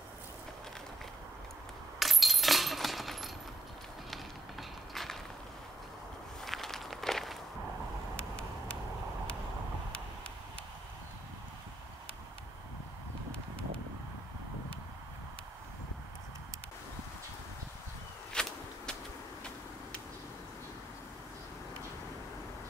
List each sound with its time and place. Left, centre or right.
2.0 s keys jangling: centre
4.1 s a sound: centre
6.4 s walk: centre
8.2 s vehicle: centre
18.3 s walk: centre